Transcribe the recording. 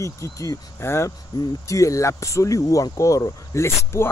Qui est l'absolu ou encore l'espoir.